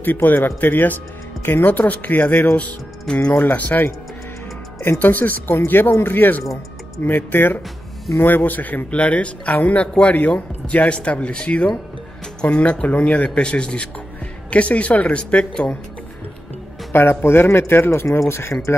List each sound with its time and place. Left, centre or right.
0.0 s speech: left
3.1 s speech: centre
3.3 s speech: left
4.8 s speech: left
16.9 s speech: left
18.3 s speech: left